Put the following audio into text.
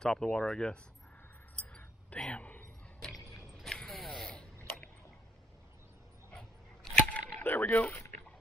Top of the water, I guess. Damn. There we go.